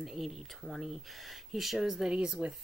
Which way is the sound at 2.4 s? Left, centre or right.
Right.